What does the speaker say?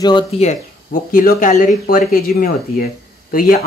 जो होती है वो किलो कैलोरी पर केजी में होती है। तो ये।